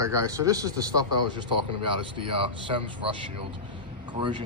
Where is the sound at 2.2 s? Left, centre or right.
Centre.